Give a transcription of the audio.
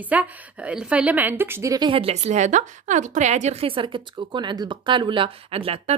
ساعة. فالا ما عندكش ديري غير هاد العسل هذا، راه هاد القريعه ديال رخيصة، راه كتكون عند البقال ولا عند العطار.